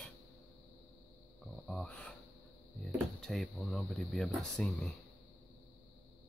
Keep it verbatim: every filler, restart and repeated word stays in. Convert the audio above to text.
Go off the edge of the table, nobody will be able to see me.